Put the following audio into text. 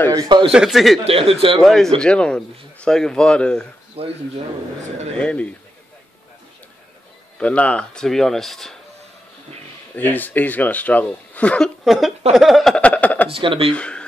There he goes. That's it. Down the terminal. Ladies and gentlemen, say goodbye to Ladies and gentlemen, Andy. But nah, to be honest, he's gonna struggle. It's going to be.